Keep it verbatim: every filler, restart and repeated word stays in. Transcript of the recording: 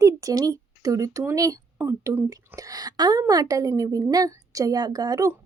ఆతిథ్యని తిడుతూనే ఉంటుంది. ఆ మాటలని విన్న జయ గారు.